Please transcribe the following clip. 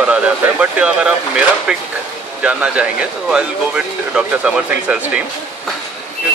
आ जाता है। बट अगर आप मेरा पिक जानना चाहेंगे तो I will go with Doctor Samar Singh sir's team.